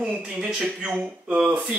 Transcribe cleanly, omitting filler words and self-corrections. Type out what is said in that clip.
Punti invece più